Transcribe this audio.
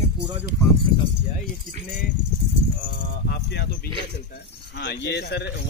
पूरा जो farm setup किया है ये कितने आपके यहाँ तो बीघा चलता है? हाँ, ये सर।